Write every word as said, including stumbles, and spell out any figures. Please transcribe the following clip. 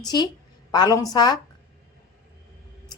পালং শাক।